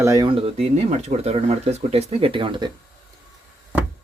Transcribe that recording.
అలా ఏమి ఉండదు. దీన్ని మడిచి కుడతారు, రెండు మడతలేసి కుట్టేస్తే గట్టిగా ఉంటుంది.